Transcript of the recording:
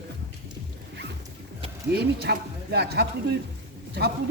예미 잡부들.